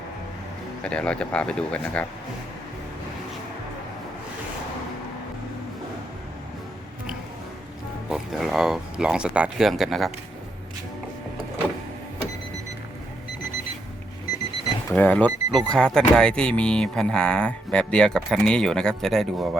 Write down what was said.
ก็เดี๋ยวเราจะพาไปดูกันนะครับ ผมเดี๋ยวเราลองสตาร์ทเครื่องกันนะครับ เผื่อรถลูกค้าท่านใดที่มีปัญหาแบบเดียวกับคันนี้อยู่นะครับ จะได้ดูเอาไว้